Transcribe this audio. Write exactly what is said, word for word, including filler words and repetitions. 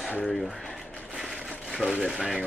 Cereal. Close that thing.